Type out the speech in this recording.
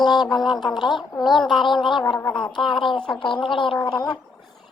ಬಂದಂತಂದರೆ main ದಾರಿಯಿಂದಲೇ ಬರ್ಬೋದಾಗುತ್ತೆ. ಆದರೆ ಇದು ಸ್ವಲ್ಪ ಹಿಂದ್ಗಡೆ ಇರುವುದರಿಂದ.